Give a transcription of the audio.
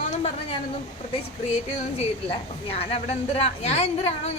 പറഞ്ഞ് ഞാനൊന്നും പ്രത്യേകിച്ച് ക്രിയേറ്റ് ചെയ്തൊന്നും ചെയ്തിട്ടില്ല. ഞാൻ അവിടെ ഞാൻ എന്തിനാണോ.